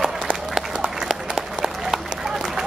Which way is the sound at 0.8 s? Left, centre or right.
Centre.